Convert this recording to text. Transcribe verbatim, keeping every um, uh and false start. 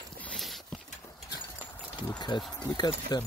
Look at, look at them.